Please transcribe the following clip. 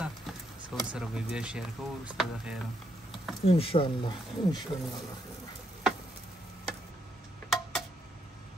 ستاسو سره به بیا شیر کوو وروسته د خیره. ان شاء الله، ان شاء الله.